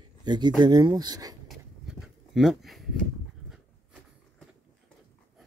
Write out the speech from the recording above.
Y aquí tenemos, no.